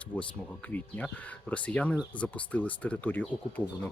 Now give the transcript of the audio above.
8 квітня росіяни запустили з території окупованого